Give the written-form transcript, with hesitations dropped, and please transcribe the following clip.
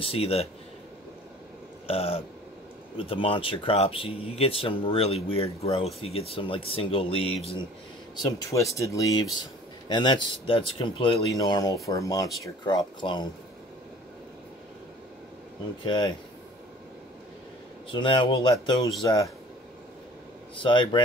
See the with the Monstercrops, you get some really weird growth. You get some like single leaves and some twisted leaves, and that's completely normal for a Monstercrop clone. Okay, so now we'll let those side branches.